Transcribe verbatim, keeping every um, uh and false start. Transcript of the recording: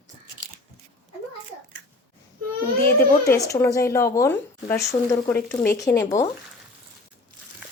দিয়ে দেব টেস্ট অনুযায়ী লবণ। এবার সুন্দর করে একটু মেখে নেব।